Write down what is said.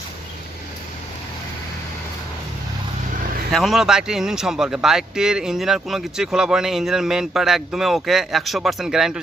এখন বলো বাইকটির ইঞ্জিন সম্পর্কে। বাইকটির ইঞ্জিনের কোনো কিছুই খোলা পড়েনি, ইঞ্জিনের মেন পার্ট একদমই ওকে, 100% গ্যারান্টি।